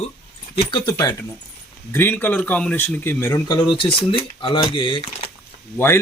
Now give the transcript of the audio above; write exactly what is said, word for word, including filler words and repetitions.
Ikat pattern. Green colour కాంబినేషన్కి maroon colour వచ్చేసింది. అలాగే వైలెట్.